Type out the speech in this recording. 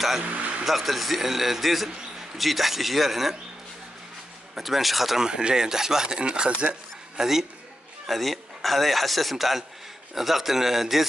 تاع ضغط الديزل تجي تحت ال EGR هنا، ما تبانش خاطر جاية تحت واحد خزان. هذه حساس نتاع ضغط الديزل.